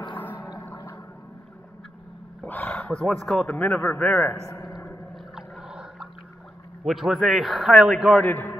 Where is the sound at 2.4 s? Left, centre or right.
Left.